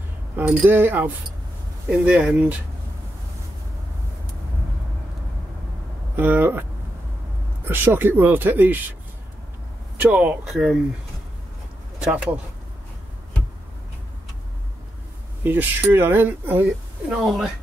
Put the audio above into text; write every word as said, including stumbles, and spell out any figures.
And they have, in the end, uh, a socket will take these Torx um, tap off. You just screw that in, and normally.